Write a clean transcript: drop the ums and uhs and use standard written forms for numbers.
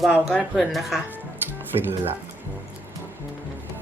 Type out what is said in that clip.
บาๆก็เพลินนะคะ ฟินเลยล่ะ